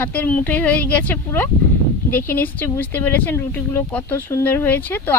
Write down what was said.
হাতের মুঠোয় হয়ে গেছে পুরো, দেখে নিশ্চয়ই বুঝতে পেরেছেন রুটিগুলো কত সুন্দর হয়েছে। তো।